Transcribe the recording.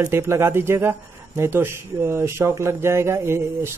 Tape लगा दीजिएगा, नहीं तो शॉक लग जाएगा।